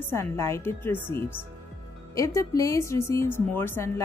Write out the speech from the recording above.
Sunlight it receives. If the place receives more sunlight,